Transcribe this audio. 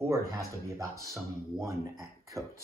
Or it has to be about someone at Coats.